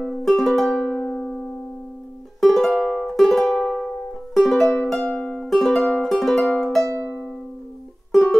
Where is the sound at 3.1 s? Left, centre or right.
Centre.